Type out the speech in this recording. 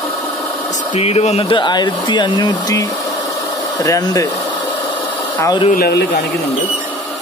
Speed വന്നിട്ട് 1502 ആ ഒരു ലെവലിൽ കാണിക്കുന്നുണ്ട്.